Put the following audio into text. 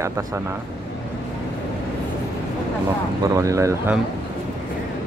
Atas sana. Allahu Akbar walillahilham.